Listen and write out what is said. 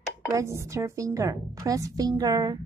Register finger, press finger.